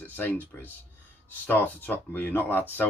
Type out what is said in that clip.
At Sainsbury's started to happen where you're not allowed to sell.